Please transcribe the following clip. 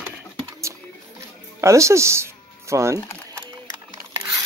This is fun.